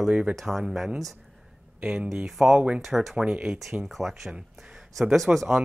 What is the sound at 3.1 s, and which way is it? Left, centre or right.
Speech, centre.